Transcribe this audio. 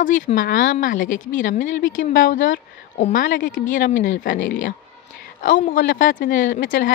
أضيف معاه معلقة كبيرة من ال baking powder ومعلقة كبيرة من الفانيليا، أو مغلفات من مثل.